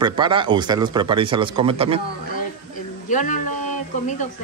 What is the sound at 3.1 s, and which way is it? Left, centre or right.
Speech, left.